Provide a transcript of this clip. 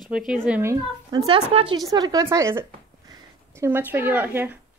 Wiki Zoomy. And Sasquatch, you just want to go inside. Is it too much for you out here?